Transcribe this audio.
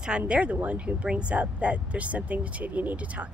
Time they're the one who brings up that there's something the two of you need to talk.